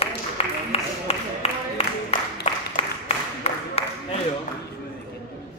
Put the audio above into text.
Eyo.